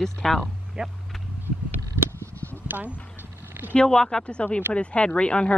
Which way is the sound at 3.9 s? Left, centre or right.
Centre.